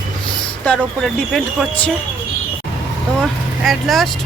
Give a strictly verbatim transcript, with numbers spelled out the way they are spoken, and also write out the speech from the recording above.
তার উপরে ডিপেন্ড করছে। তো অ্যাট লাস্ট।